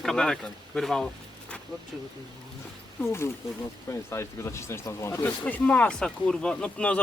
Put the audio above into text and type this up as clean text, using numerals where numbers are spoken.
Kabelek wyrwało. Od czego to jest? Tu był to no spokojnie stać, tylko zacisnąć tam złącze. A to jest jakaś masa, kurwa. No.